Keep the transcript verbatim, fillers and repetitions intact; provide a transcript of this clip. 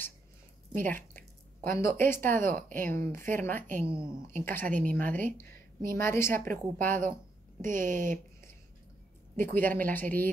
Mirad, cuando he estado enferma en, en casa de mi madre, mi madre se ha preocupado de, de cuidarme las heridas.